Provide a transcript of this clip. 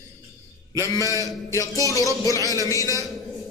لما يقول رب العالمين: